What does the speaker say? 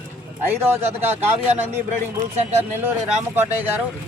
ఐదవ జతగా Kavya Nandi breeding bull centre Nellore Ramakotaiah గారు.